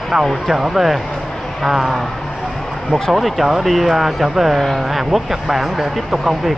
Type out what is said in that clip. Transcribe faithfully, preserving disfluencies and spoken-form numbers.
Đầu trở về, à, một số thì trở đi trở về Hàn Quốc, Nhật Bản để tiếp tục công việc.